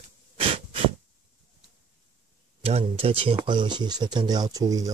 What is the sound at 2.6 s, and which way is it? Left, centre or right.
Speech, right.